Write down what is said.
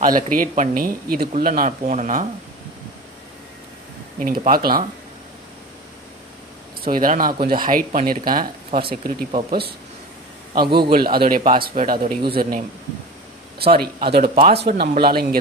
அதில் க்ரியேட் பண்ணி இதுக்குள்ளே நான் போனேன்னா நீங்கள் பார்க்கலாம். ஸோ இதெல்லாம் நான் கொஞ்சம் ஹைட் பண்ணியிருக்கேன் for security purpose. Google அதோடைய பாஸ்வேர்டு, அதோடைய user name, sorry அதோட பாஸ்வேர்டு நம்மளால் இங்கே.